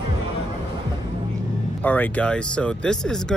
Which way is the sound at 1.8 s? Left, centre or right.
Centre.